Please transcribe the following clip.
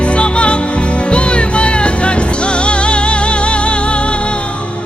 Zaman duymayacaksan.